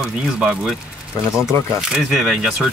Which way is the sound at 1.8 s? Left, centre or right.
Centre.